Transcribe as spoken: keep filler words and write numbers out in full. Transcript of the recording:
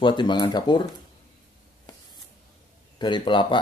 Buat timbangan dapur dari pelapak.